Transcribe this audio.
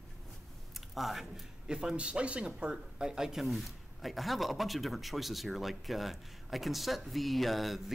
If I'm slicing apart, I have a bunch of different choices here. Like I can set the